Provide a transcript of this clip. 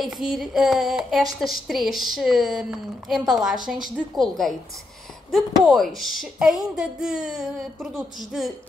Vir estas três embalagens de Colgate. Depois, ainda de produtos de